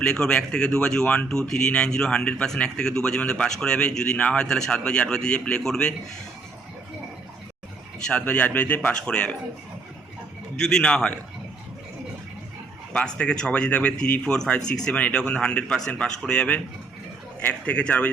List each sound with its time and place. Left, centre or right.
0.0 s speech: centre
8.2 s a man's voice: left
8.9 s speech: centre
10.7 s speech: centre
12.9 s a man's voice: centre